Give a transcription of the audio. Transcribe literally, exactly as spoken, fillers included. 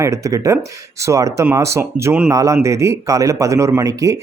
எடுத்துக்கிட்டு, ஸோ அடுத்த மாதம் ஜூன் நாலாம் தேதி காலையில் பதினோரு மணிக்கு.